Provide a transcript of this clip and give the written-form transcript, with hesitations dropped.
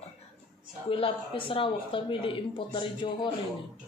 Kuih lapis Sarawak tapi diimport dari Johor ini.